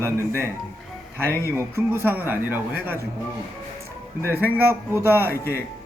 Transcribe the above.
놀랐는데 다행히 뭐 큰 부상은 아니라고 해가지고, 근데 생각보다 이렇게.